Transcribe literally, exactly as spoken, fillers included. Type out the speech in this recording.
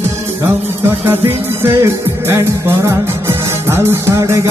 রং চটা জিন্সের প্যান্ট পরা, লাল শার্ট।